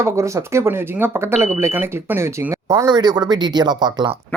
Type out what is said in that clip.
பார்க்குற சப்ஸ்கிரைப் பண்ணி வச்சுங்க, பக்கத்தில் இருக்க பெல் ஐக்கானை கிளிக் பண்ணி வச்சுங்க. வாங்க வீடியோ கூட போய் டீட்டெயிலாக பார்க்கலாம்.